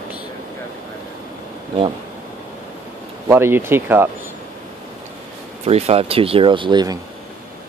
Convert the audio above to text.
Yeah. A lot of UT cops. 3520 is leaving.